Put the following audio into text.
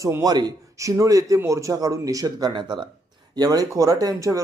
सोमवारी शिनोळी येथे मोर्चा काढून निषेध करण्यात आला. यावेळी खोराटे यांच्या.